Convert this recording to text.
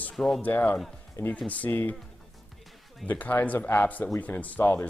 Scroll down and you can see the kinds of apps that we can install. There's